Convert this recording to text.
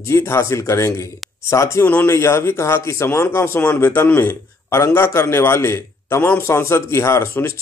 जीत हासिल करेंगे। साथ ही उन्होंने यह भी कहा कि समान काम समान वेतन में अड़ंगा करने वाले तमाम सांसद की हार सुनिश्चित।